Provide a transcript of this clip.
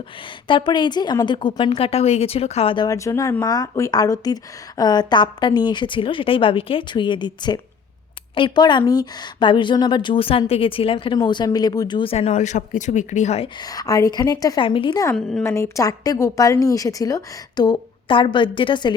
তারপর এই যে আমাদের কুপন কাটা হয়ে গেছিলো খাওয়া দাওয়ার জন্য, আর মা ওই আরতির তাপটা নিয়ে এসেছিলো, সেটাই বাবিকে ছুঁইয়ে দিচ্ছে। এরপর আমি বাবির জন্য আবার জুস আনতে গেছিলাম। এখানে মৌসাম্বি লেবু juice and all সব কিছু বিক্রি হয়। আর এখানে একটা ফ্যামিলি না মানে 4টে গোপাল নিয়ে এসেছিলো, তো তার বার্থডেটা।